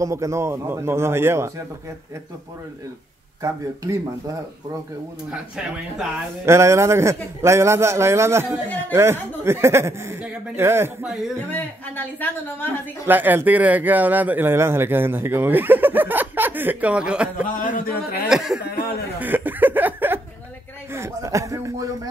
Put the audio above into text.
Como que no se lleva. Es cierto que esto es por el cambio de clima, entonces por eso que uno... La Yolanda. Yo analizando nomás así como... El tigre se queda hablando y la Yolanda se le queda viendo así como que... Como que... No le creo.